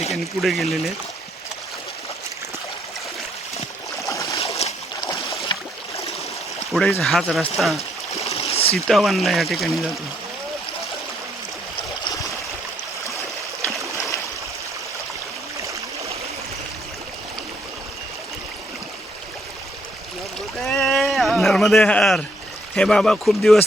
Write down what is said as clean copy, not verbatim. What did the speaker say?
ठिकाणी पुढे गेलेले आहेत. पुढे हाच रस्ता सीतावनला या ठिकाणी जातो. नर्मदे हर. हे बाबा खूप दिवस.